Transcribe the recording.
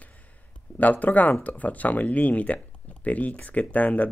D'altro canto facciamo il limite per x che tende a